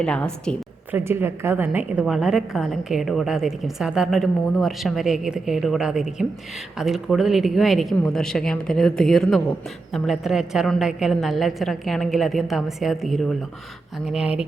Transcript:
Last ചെയ്യും. ഫ്രിഡ്ജിൽ വെക്കാതെ തന്നെ ഇത് വളരെ കാലം കേടുകൂടാതിരിക്കും. സാധാരണ ഒരു 3 വർഷം വരെയൊക്കെ ഇത് കേടുകൂടാതിരിക്കും. അതിൽ കൂടുതൽ ഇരിക്കുമായിരിക്കും. 3 വർഷമൊക്കെ ആകുമ്പോഴത്തേന് ഇത് തീർന്നു പോകും. നമ്മൾ എത്ര അച്ചാറുണ്ടാക്കിയാലും നല്ല അച്ചാറൊക്കെ ആണെങ്കിൽ അധികം താമസിയാതെ തീരുമല്ലോ. അങ്ങനെ ആയിരിക്കും.